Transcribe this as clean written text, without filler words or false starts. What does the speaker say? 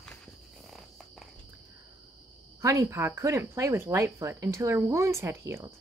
Honeypaw couldn't play with Lightfoot until her wounds had healed.